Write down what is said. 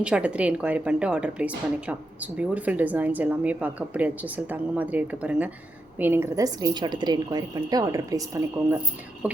Screenshot எடுத்துட்டு enquiry பண்ணிட்டு order place பண்ணிக்கலாம். So beautiful designs எல்லாமே பார்க்க அப்படி அச்சசல் தங்க மாதிரி இருக்குது பாருங்கள். வேணுங்கிறத ஸ்க்ரீன்ஷாட் எடுத்துட்டு என்கொயரி பண்ணிட்டு ஆர்டர் ப்ளேஸ் பண்ணிக்கோங்க. ஓகே.